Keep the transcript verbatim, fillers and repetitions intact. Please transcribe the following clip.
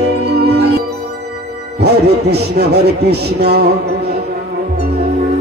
Hare Krishna Hare Krishna.